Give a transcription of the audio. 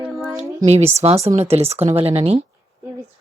మీ విశ్వాసమును తెలుసుకొనవలెనని.